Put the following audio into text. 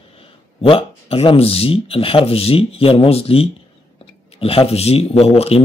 والرمز J، الحرف J يرمز للحرف J وهو قيمة.